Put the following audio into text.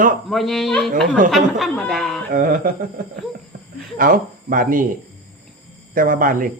เนาะ บ่ใหญ่ธรรมดา เออ เอาบาดนี้ แต่ว่าบ้านเลข